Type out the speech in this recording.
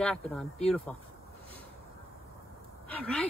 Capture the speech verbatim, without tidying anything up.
Jacket on. Beautiful. All right.